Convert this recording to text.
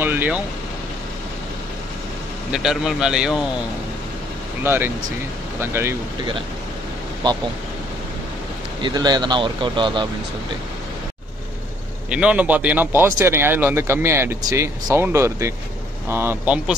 டெர்மல்லையும் இந்த டெர்மல் மேலேயும் ஃபுல்லாக இருந்துச்சு. அதான் கழுவி விட்டுக்கிறேன். பார்ப்போம் இதில் எதனா ஒர்க் அவுட் ஆகுதா அப்படின்னு சொல்லிட்டு. இன்னொன்று பார்த்தீங்கன்னா power steering oil வந்து கம்மியாகிடுச்சு, சவுண்டு வருது, பம்பு.